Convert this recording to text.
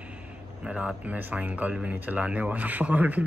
मैं रात में साइकिल भी नहीं चलाने वाला।